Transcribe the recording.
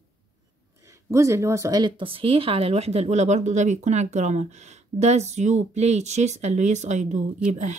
جزء اللي هو سؤال التصحيح على الوحدة الأولى برضو ده بيكون على ال grammar. Does you play chess؟ قال له yes I do. يبقى.